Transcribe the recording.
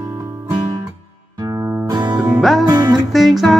The mountain things I.